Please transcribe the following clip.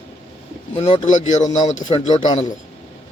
മുന്നോട്ടുള്ള ഗിയർ ഒന്നാമത്തെ ഫ്രണ്ടിലോട്ടാണല്ലോ.